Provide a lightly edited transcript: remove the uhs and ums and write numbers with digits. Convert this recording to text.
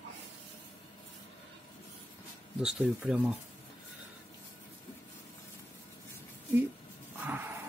Достаю прямо и.